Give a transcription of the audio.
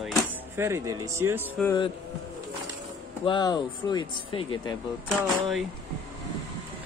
Very delicious food. Wow, fruits, vegetable toy.